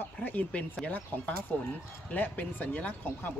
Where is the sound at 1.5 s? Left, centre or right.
Centre.